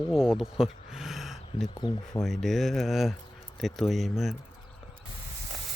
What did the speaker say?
ทุกคน นี่กุ้งฝอยเด้อ แต่ตัวใหญ่มาก